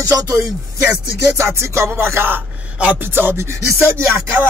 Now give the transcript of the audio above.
To investigate Atiku Abubakar and Peter Obi. He said the Akara.